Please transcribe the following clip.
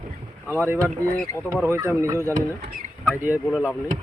আমার এবার দিয়ে কতবার হয়েছে আমি নিজেও জানি না, আইডিয়ায় বলে লাভ নেই।